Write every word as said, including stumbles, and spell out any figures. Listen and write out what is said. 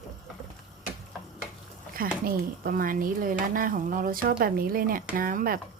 ค่ะนี่ประมาณนี้เลยราดหน้าของเราเราชอบแบบนี้เลยเนี่ย น้ำแบบ